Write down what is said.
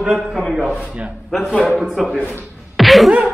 That's coming out. Yeah. That's why I put stuff there.